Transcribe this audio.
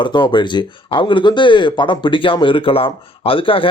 வருத்தமாக போயிடுச்சு. அவங்களுக்கு வந்து படம் பிடிக்காமல் இருக்கலாம், அதுக்காக.